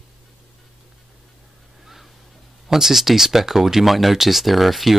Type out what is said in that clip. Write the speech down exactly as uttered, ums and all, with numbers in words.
Once it's despeckled, you might notice there are a few